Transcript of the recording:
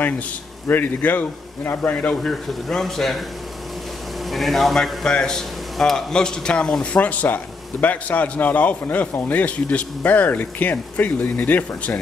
Thing's ready to go. Then I bring it over here to the drum sander, and then I'll make a pass most of the time on the front side. The back side's not off enough on this. You just barely can feel any difference in it.